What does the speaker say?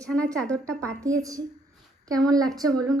বিছানার চাদরটা পাতিয়েছি, কেমন লাগছে বলুন?